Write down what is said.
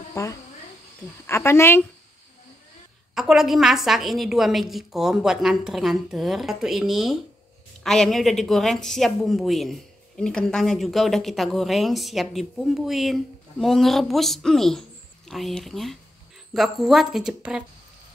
Apa? Tuh. Apa, Neng? Aku lagi masak ini 2 magicom buat nganter-nganter. Satu ini ayamnya udah digoreng, siap bumbuin. Ini kentangnya juga udah kita goreng, siap dibumbuin. Mau ngerebus mie. Airnya nggak kuat, kejepret.